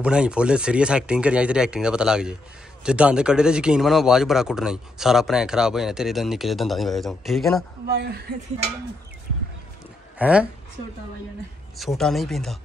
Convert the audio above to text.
بنائیں فل سیریس ایکٹنگ کریں، اج تیری ایکٹنگ دا پتہ لگ جے۔ جے دند کڈھے تے یقین من میں بعد چ بڑا کٹنا ای، سارا پرینک خراب ہو جانا تیرے نکے جیہے دنداں دی وجہ توں، ٹھیک اے نا؟ ہیں؟ سوٹا لگ جانا۔ سوٹا نہیں پیندا۔